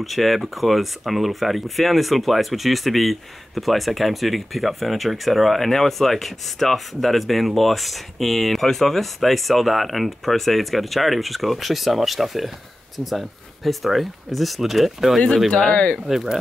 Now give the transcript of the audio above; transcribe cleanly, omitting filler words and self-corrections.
Chair because I'm a little fatty. We found this little place, which used to be the place I came to to pick up furniture, etc. And now it's like stuff that has been lost in post office. They sell that and proceeds go to charity, which is cool. Actually, so much stuff here. It's insane. PS3? Is this legit? They're like really rare. Are they rare?